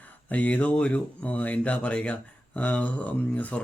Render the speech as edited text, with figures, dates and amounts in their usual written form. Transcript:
ഏതോ ഒരു എന്താ പറയുക,